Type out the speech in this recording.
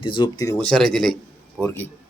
ती झोपती, ती हुशार आहे तिले पोरगी.